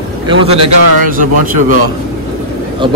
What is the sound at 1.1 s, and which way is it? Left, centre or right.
Speech, right.